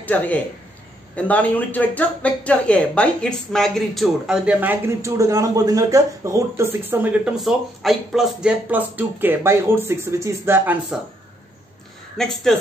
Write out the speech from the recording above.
A. എന്താണ് unit vector? Vector A by its magnitude. അതിന്റെ magnitude കാണുമ്പോൾ നിങ്ങൾക്ക് √6 എന്ന് കിട്ടും. So I plus j plus 2k by √6, which is the answer. Next.